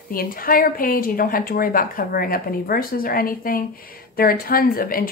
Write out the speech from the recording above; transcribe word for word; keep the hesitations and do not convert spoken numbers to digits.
The entire page. You don't have to worry about covering up any verses or anything. There are tons of